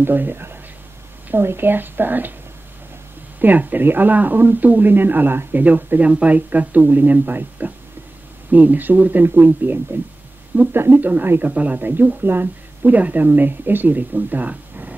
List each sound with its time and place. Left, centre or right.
0.0 s speech: right
3.3 s speech: right
11.4 s speech: right